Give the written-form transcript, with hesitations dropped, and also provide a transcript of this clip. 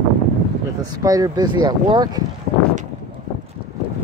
With the spider busy at work.